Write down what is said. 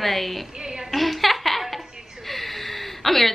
Like, I'm irritated.